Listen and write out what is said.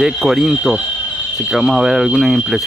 De Corinto. Así que vamos a ver algunas impresiones.